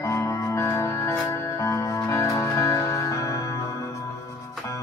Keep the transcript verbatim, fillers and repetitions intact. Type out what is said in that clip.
(no speech)